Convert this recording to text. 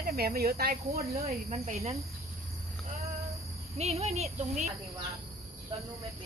แต่แม่มาอยู่ใต้โคนเลยมันไปนั้น นี่ด้วยนี่ตรงนี้ที่ว่าตอนนู้นไม่เป็น